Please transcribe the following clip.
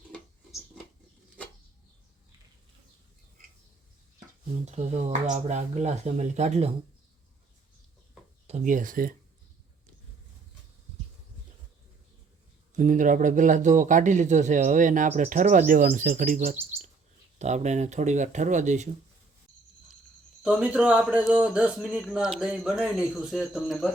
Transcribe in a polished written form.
મિત્રો, જો હવે આપણે આ ગ્લાસ એમાં કાઢી લઉં તો ગેસ છે. મિત્રો, આપણે ગ્લાસ તો કાઢી લીધો છે. હવે એને આપણે ઠરવા દેવાનું છે ઘડી વાર. તો આપણે એને થોડી વાર ઠરવા દઈશું. તો મિત્રો, આપણે તો 10 મિનિટમાં દહીં બનાવી નાખ્યું છે. તમને.